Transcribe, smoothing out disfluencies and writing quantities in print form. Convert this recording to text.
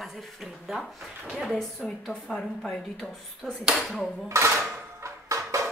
Casa è fredda e adesso metto a fare un paio di toast se trovo.